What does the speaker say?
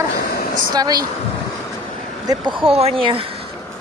Старий, де поховані.